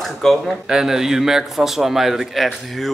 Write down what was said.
Gekomen. En jullie merken vast wel aan mij dat ik echt heel